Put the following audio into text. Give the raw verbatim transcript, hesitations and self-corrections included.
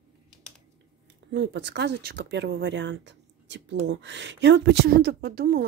Ну и подсказочка, первый вариант. Тепло. Я вот почему-то подумала,